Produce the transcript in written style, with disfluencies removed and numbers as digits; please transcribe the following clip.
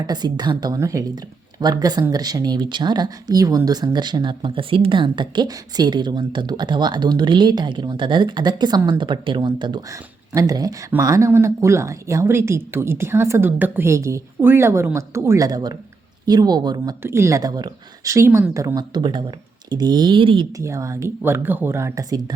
ಸಿದ್ಧಾಂತವನ್ನು ಹೇಳಿದರು. ವರ್ಗ ಸಂಘರ್ಷಣೆಯ ವಿಚಾರ ಈ ಒಂದು ಸಂಘರ್ಷಣಾತ್ಮಕ ಸಿದ್ಧಾಂತಕ್ಕೆ ಸೇರಿರುವಂಥದ್ದು ಅಥವಾ ಅದೊಂದು ರಿಲೇಟ್ ಆಗಿರುವಂಥದ್ದು, ಅದಕ್ಕೆ ಸಂಬಂಧಪಟ್ಟಿರುವಂಥದ್ದು. ಅಂದರೆ ಮಾನವನ ಕುಲ ಯಾವ ರೀತಿ ಇತ್ತು ಇತಿಹಾಸದುದ್ದಕ್ಕೂ, ಹೇಗೆ ಉಳ್ಳವರು ಮತ್ತು ಉಳ್ಳದವರು, ಇರುವವರು ಮತ್ತು ಇಲ್ಲದವರು, ಶ್ರೀಮಂತರು ಮತ್ತು ಬಡವರು, ಇದೇ ರೀತಿಯಾಗಿ ವರ್ಗ ಹೋರಾಟ ಸಿದ್ಧಾಂತ.